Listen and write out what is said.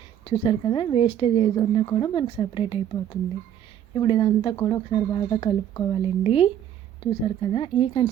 చూసారు కదా, వేస్టేజ్ ఏది ఉన్నా కూడా మనకు సపరేట్ అయిపోతుంది. ఇప్పుడు ఇదంతా కూడా ఒకసారి బాగా కలుపుకోవాలండి. చూసారు కదా, ఈ.